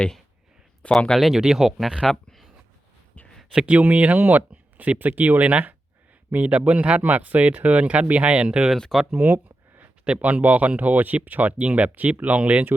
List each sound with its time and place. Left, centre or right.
0.8 s speech: left
1.3 s speech: centre
3.5 s speech: right
3.8 s speech: right
8.3 s speech: right
8.9 s speech: centre
9.2 s a sound: right
10.2 s speech: right